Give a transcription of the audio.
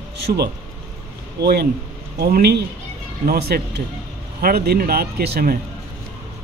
सुबह। ON omni नॉसेट, हर दिन रात के समय।